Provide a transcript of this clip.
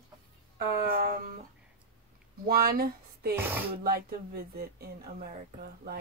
One state you would like to visit in America, like.